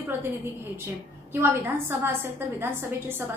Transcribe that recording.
प्रतिनिधी घ्यायचे किंवा विधानसभा असेल तर विधानसभेची सभा.